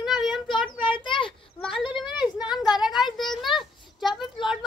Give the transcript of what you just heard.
अभी हम प्लॉट पे आए थे, मान लो मेरा स्नान घर है गाइस, देखना जहाँ पे प्लॉट।